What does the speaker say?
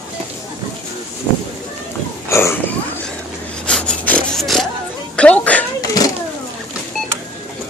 Coke.